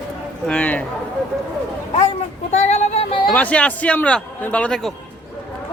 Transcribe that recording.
হ্যাঁ। কোথায় গেল? মাসি আসছি আমরা, তুমি ভালো থেকো।